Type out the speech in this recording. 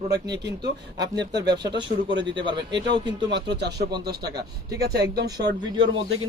Product নিয়ে কিন্তু আপনি আপনার ব্যবসাটা শুরু করে দিতে পারবেন। এটাও কিন্তু মাত্র 450 টাকা, ঠিক আছে? একদম শর্ট ভিডিওর মধ্যে কিন্তু।